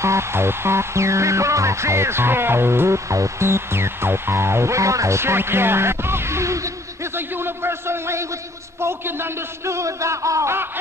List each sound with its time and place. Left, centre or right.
0.0 s music: right
3.1 s music: right
7.2 s a man's voice: right
8.8 s music: right
9.8 s a sound: right